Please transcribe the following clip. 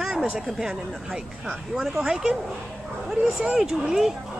Time as a companion hike, huh? You want to go hiking? What do you say, Jubilee?